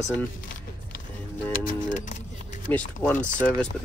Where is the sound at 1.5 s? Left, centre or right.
Left.